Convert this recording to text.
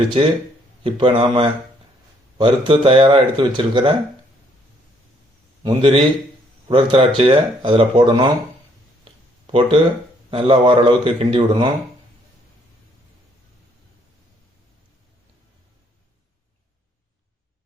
இப்போ நாம் வறுத்து தயாராக எடுத்து வச்சுருக்கிற முந்திரி உலர் திராட்சையை அதில் போடணும். போட்டு நல்லா ஓரளவுக்கு கிண்டி விடணும்.